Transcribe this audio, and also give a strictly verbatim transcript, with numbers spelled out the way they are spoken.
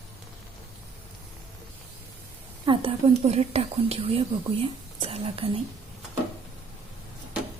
आता आपण परत टाकून घेऊया, बघूया झाला का नाही.